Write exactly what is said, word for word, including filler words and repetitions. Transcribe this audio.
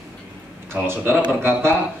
Kalau saudara berkata,